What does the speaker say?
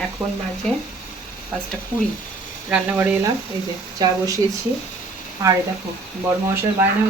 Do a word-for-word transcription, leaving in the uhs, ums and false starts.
এখন বাজে পাঁচটা কুড়ি। রান্নাঘরে এলাম, এই যে চা বসিয়েছি। আর দেখো বড়মশাইয়ের বায়না।